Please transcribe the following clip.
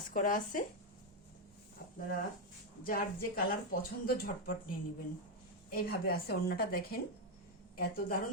করা আছে। আপনারা যার যে কালার পছন্দ ঝটপট নিয়ে নেবেন। এইভাবে আছে ওড়নাটা, দেখেন এত দারুণ।